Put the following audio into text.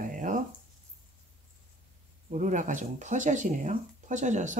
오로라가 좀 퍼져지네요. 퍼져져서.